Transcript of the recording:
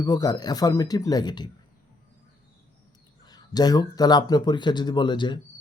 প্রকার, affirmative, negative. যাই হোক, তাহলে আপনার পরীক্ষা যদি বলে যে